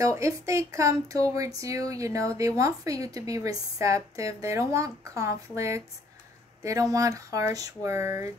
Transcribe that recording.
So if they come towards you, you know, they want for you to be receptive. They don't want conflicts. They don't want harsh words.